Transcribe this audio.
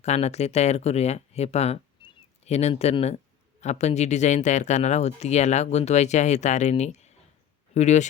कानातले तयार करूया. हे पहा, हे नंतरनं आपण जी डिझाईन तयार करणार आहोत ती याला गुंतवायची आहे तारेने. व्हिडिओ.